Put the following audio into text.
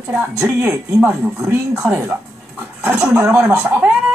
JA 伊万里のグリーンカレーが大賞に選ばれました。